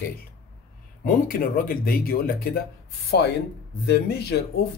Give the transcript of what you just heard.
ممكن الراجل ده يجي يقول لك كده find the measure of.